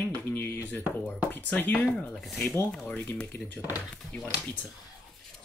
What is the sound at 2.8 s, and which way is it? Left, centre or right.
Speech, left.